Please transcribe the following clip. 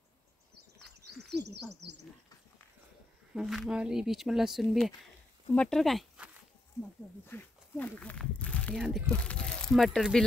हाँ, और ये बीच में लहसुन भी है। मटर कहाँ है? यहाँ देखो मटर भी।